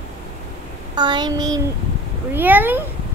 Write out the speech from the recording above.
I mean, really?